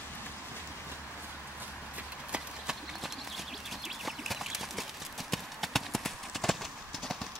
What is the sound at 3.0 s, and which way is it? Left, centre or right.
Clip-clop, centre.